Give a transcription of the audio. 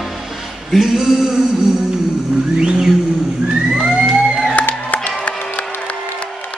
Blue.